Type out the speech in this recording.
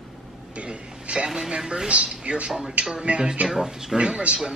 Family members, your former tour Get that stuff manager, off the screen. Numerous women.